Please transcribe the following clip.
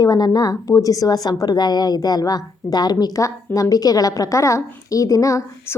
ದೇವನನ್ನು ಪೂಜಿಸುವ ಸಂಪ್ರದಾಯ ಇದೆ ಅಲ್ವಾ? ಧಾರ್ಮಿಕ ನಂಬಿಕೆಗಳ ಪ್ರಕಾರ ಈ ದಿನ.